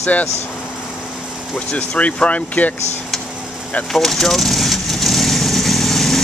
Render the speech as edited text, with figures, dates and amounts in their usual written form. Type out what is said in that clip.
S, which is 3 prime kicks at full choke.